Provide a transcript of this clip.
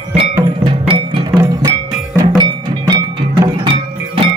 (no speech)